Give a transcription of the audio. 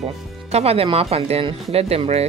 Cover them up and then let them rest.